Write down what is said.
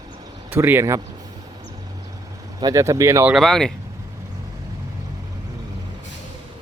ทุเรียนครับ น่าจะทะเบียนออกแล้วบ้างนี่